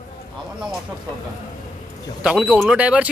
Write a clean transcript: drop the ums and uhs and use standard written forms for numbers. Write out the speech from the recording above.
আমার নাম অশোক সরকার। তখন কি অন্য ড্রাইভার?